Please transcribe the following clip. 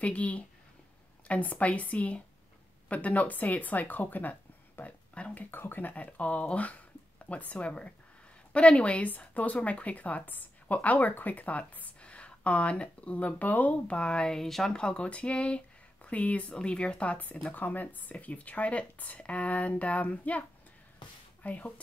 Figgy and spicy, but the notes say it's like coconut, but I don't get coconut at all whatsoever. But anyways, those were my quick thoughts. Well, our quick thoughts on Le Beau by Jean Paul Gaultier. Please leave your thoughts in the comments if you've tried it. And yeah, I hope